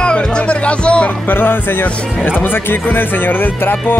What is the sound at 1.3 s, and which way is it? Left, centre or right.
Speech, left.